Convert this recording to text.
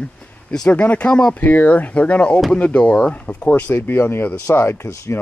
Is they're going to come up here, they're going to open the door. Of course, they'd be on the other side because,